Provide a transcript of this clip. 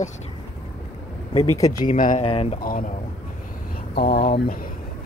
Maybe Kojima and Anno.